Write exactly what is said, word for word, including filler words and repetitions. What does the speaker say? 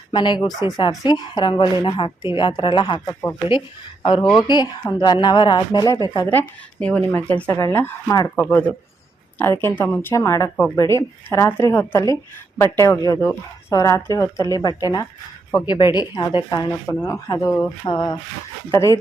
ಮನೆ ಗುಡಿಸಿ ಸಾರಿಸಿ ರಂಗೋಲಿನ ಹಾಕ್ತೀವಿ. ಆ ಥರ ಎಲ್ಲ ಹಾಕೋಕ್ಕೆ ಹೋಗಬೇಡಿ. ಅವ್ರು ಹೋಗಿ ಒಂದು ಒನ್ ಅವರ್ ಆದಮೇಲೆ ಬೇಕಾದರೆ ನೀವು ನಿಮ್ಮ ಕೆಲಸಗಳನ್ನ ಮಾಡ್ಕೋಬೋದು. ಅದಕ್ಕಿಂತ ಮುಂಚೆ ಮಾಡೋಕ್ಕೆ ಹೋಗಬೇಡಿ. ರಾತ್ರಿ ಹೊತ್ತಲ್ಲಿ ಬಟ್ಟೆ ಒಗೆಯೋದು. ಸೊ ರಾತ್ರಿ ಹೊತ್ತಲ್ಲಿ ಬಟ್ಟೆನ ಒಗಿಬೇಡಿ ಯಾವುದೇ ಕಾರಣಕ್ಕೂ. ಅದು ದರಿದ್ರ.